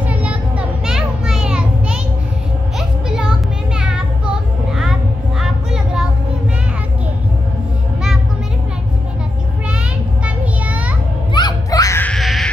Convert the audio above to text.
लोग तो मैं हूँ मायरा सिंह। इस ब्लॉग में मैं आपको लग रहा होगा कि मैं अकेली हूँ। मैं आपको मेरे फ्रेंड से मिलाती हूँ। Friend come here.